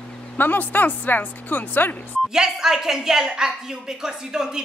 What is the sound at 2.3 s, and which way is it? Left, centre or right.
A woman's voice, centre.